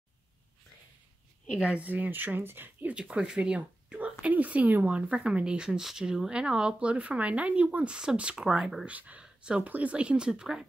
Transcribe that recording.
Hey guys, it's Ian Trains. Here's a quick video. Do anything you want, recommendations to do, and I'll upload it for my 91 subscribers. So please like and subscribe.